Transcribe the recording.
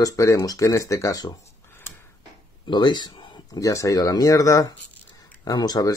Esperemos que en este caso, ¿lo veis? Ya se ha ido a la mierda. Vamos a ver.